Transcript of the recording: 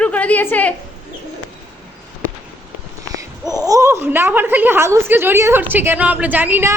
করে দিয়েছে। ও নাভান খালি হাগুসকে জড়িয়ে ধরছে কেন আমরা জানি না।